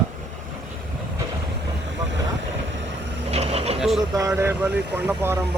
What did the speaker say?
Kothuru Tadepalli Kondapuram.